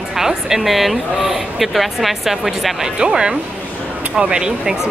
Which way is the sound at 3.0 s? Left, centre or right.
Centre.